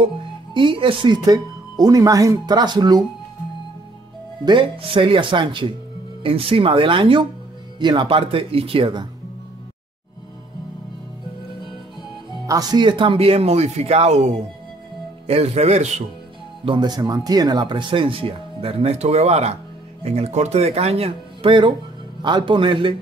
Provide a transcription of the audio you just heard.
Y existe una imagen trasluz de Celia Sánchez encima del año y en la parte izquierda. Así es también modificado el reverso, donde se mantiene la presencia de Ernesto Guevara en el corte de caña, pero al ponerle